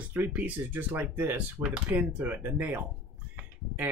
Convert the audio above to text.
Three pieces just like this with a pin through it, a nail.